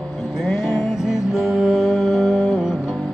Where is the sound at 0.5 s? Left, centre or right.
Centre.